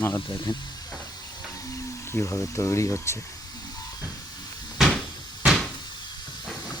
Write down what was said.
আপনারা দেখেন কীভাবে তৈরি হচ্ছে।